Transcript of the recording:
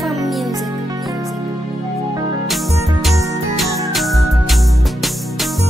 Music.